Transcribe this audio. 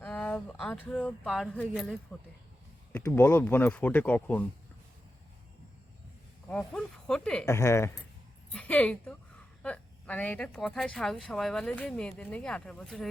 18 পার হয়ে গেলে ফোটে। একটু বলো, মানে ফোটে কখন? কখন ফোটে? হ্যাঁ। এই তো, মানে এটা কথায় স্বাভাবিক, সবাই বলে যে মেয়েদের নাকি 18 বছর হয়ে।